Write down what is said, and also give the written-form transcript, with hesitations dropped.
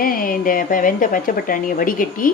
இந்த வெந்த பச்சை பட்டாணியை வடிகட்டி.